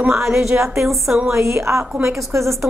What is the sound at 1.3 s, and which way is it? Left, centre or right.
A woman's voice, right.